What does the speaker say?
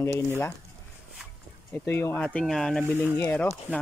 Nila. Ito yung ating nabiling yero na.